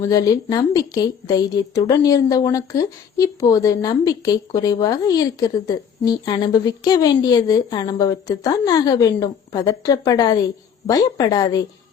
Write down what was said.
முதலில் நம்பிக்கை தைரியத்துடன் இருந்த உனக்கு இப்போது நம்பிக்கை குறைவாக இருக்கிறது. நீ அனுபவிக்க வேண்டியது அனுபவித்துத்தான் ஆக வேண்டும். பதற்றப்படாதே, பயப்படாதே.